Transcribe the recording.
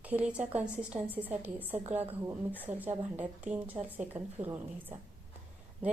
खिरीच्या कन्सिस्टन्सीसाठी सगळा गहू मिक्सरच्या भांड्यात 3-4 सेकंद फिरवून घ्यायचा.